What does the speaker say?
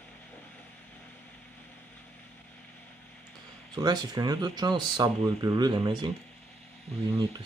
So guys, if you're new to the channel, sub will be really amazing. We need to